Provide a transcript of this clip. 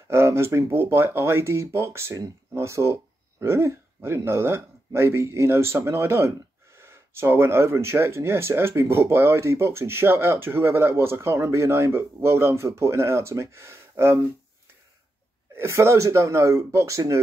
Has been bought by ID Boxing. And I thought, really? I didn't know that. Maybe he knows something I don't. So I went over and checked, and yes, it has been bought by ID Boxing. Shout out to whoever that was. I can't remember your name, but well done for putting it out to me. For those that don't know, Boxing News.